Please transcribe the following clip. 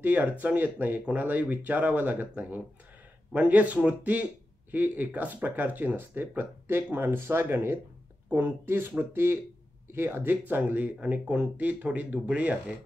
ती अडचण येत नाही, कोणालाही विचारावं लागत नाही. म्हणजे स्मृती ही एकाच प्रकारची नसते. प्रत्येक माणसागणित कोणती स्मृती ही अधिक चांगली आणि कोणती थोडी दुबळी आहे.